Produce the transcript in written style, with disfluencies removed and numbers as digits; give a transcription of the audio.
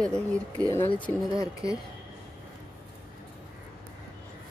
தான் இருக்குது, அதனால சின்னதாக இருக்குது.